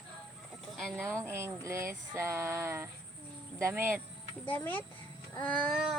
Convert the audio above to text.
Okay. Anong English sa damit? Damit?